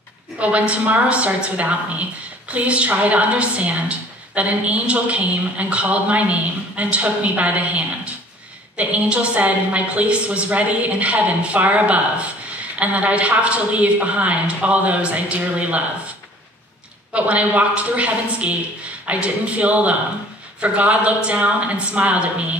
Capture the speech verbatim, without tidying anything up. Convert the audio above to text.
But when tomorrow starts without me, please try to understand that an angel came and called my name and took me by the hand. The angel said my place was ready in heaven far above, and that I'd have to leave behind all those I dearly love. But when I walked through heaven's gate, I didn't feel alone, for God looked down and smiled at me.